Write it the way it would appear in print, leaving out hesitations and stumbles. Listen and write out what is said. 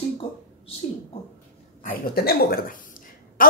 5, 5. Ahí lo tenemos, ¿verdad?